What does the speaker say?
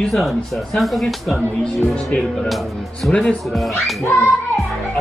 湯沢にさ、3ヶ月間の移住をしているから、それですらもう。